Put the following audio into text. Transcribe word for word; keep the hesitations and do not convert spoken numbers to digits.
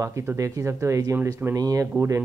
बाकी तो देख ही सकते हो, एजीएम लिस्ट में नहीं है। गुड।